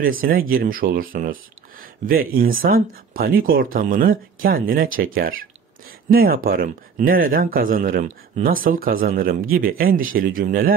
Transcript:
Evresine girmiş olursunuz ve insan panik ortamını kendine çeker. Ne yaparım, nereden kazanırım, nasıl kazanırım gibi endişeli cümleler.